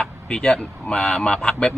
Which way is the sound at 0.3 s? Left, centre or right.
Centre.